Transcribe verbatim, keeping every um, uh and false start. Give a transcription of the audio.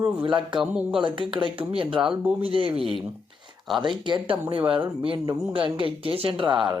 விளக்கம் உங்களுக்கு கிடைக்கும் என்றாள் பூமிதேவி. அதை கேட்ட முனிவர் மீண்டும் கங்கைக்கே சென்றார்.